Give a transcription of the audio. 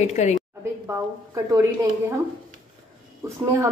करेंगे। अब एक बाउल कटोरी लेंगे हम, उसमें हम।